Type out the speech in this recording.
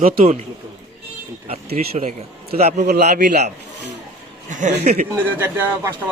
নতুন 3800 টাকা। তো আপনার লাভই লাভ। 3000, 4টা 5টা।